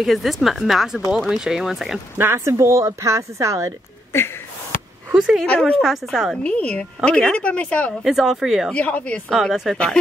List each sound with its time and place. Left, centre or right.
0.0 s a woman's voice: centre
2.1 s speech: right
5.1 s a woman's voice: centre
6.3 s a woman's voice: centre
8.0 s a woman's voice: centre
8.7 s a woman's voice: centre
9.3 s a woman's voice: centre